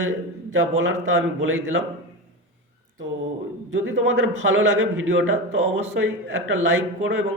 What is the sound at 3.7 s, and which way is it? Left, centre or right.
Speech, right.